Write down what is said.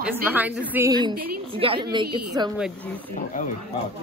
It's behind the scenes. You gotta make it somewhat juicy. Oh, Ellie. Oh.